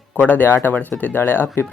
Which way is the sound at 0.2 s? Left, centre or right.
Left.